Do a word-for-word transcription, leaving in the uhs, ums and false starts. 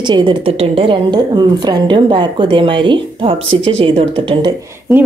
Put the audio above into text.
ചെയ്തെടുത്തിട്ടുണ്ട്. രണ്ട് ഫ്രണ്ടും ബാക്കും ഇതേമാതിരി ടോപ്പ് സ്റ്റിച്ച് ചെയ്ത് കൊടുത്തിട്ടുണ്ട്. ഇനി.